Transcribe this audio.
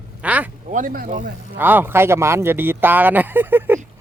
ฮะ วันนี้มาลองหน่อย เอาใครจะหมานอย่าดีตากันนะ